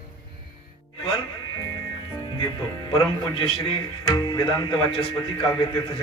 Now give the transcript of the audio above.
पण देतो. परमपूज्य श्री वेदांत वाचस्पती काव्यतीर्थ.